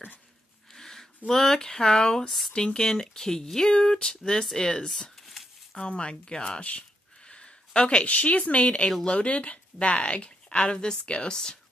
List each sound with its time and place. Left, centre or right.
0.7 s speech: centre
2.2 s speech: centre
2.5 s a woman's voice: centre
5.2 s a sound: centre
5.8 s a woman's voice: left
7.2 s a sound: left
8.1 s a woman's voice: left
9.3 s a woman's voice: left